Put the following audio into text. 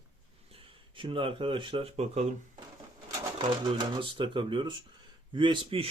Şimdi arkadaşlar, bakalım kabloyla nasıl takabiliyoruz. USB.